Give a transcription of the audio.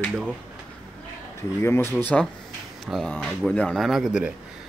لوو۔ ٹھیک اے مسعود صاحب، ہاں، اگوں جانا اے نا کدھرے۔